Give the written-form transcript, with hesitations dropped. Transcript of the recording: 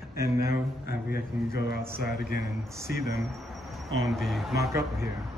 And now we can go outside again and see them on the mock-up here.